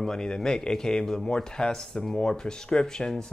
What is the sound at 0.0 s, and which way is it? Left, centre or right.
A man's voice, centre.